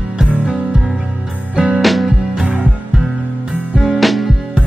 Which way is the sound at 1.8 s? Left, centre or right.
Centre.